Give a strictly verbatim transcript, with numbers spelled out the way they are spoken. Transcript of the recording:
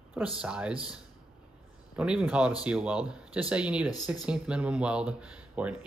Put a size. Don't even call it a seal weld. Just say you need a sixteenth minimum weld or an